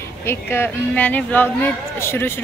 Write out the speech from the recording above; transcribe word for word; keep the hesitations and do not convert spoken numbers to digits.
एक मैंने व्लॉग में शुरू शुरू।